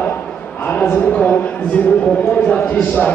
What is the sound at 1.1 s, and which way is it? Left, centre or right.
Speech, left.